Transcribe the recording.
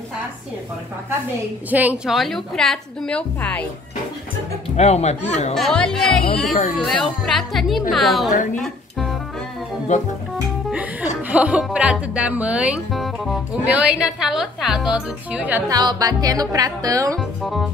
Tá assim, agora que eu acabei. Gente, olha o prato do meu pai. É uma pinha. Olha isso, é o prato animal. Olha o prato da mãe. O meu ainda tá lotado, ó, do tio já tá, ó, batendo o pratão.